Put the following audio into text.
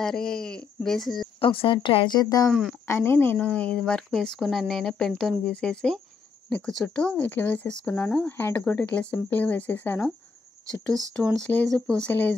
ఒకసారి వేసి ఒకసారి ట్రై చేద్దాం అని నేను ఇది వర్క్ వేసుకున్నాను. నేనే పెన్తో గీసేసి నెక్ చుట్టూ ఇట్లా వేసేసుకున్నాను. హ్యాండ్ కూడా ఇట్లా సింపుల్గా వేసేసాను. చుట్టూ స్టోన్స్ లేదు, పూస లేదు.